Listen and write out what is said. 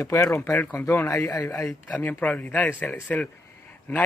Se puede romper el condón, hay también probabilidades. Es el